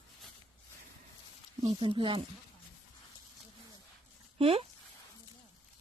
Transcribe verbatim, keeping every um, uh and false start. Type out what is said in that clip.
นี่เพื่อนๆ หื